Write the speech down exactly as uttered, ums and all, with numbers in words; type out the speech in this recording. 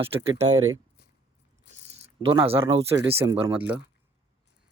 टक्के टायर आहे. दोन हजार नऊचं आहे, डिसेंबरमधलं.